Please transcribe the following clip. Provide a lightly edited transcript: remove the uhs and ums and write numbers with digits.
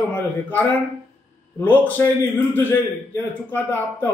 માર્યો છે. કારણ લોકશાહીની વિરુદ્ધ જઈ જ્યારે ચુકાદા આપતા.